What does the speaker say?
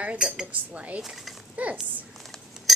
That looks like this.